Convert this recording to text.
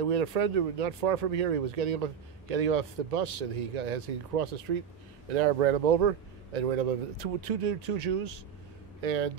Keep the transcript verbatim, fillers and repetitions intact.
We had a friend who was not far from here. He was getting off, getting off the bus, and he got, as he crossed the street, an Arab ran him over and ran him over two, two, two Jews, and.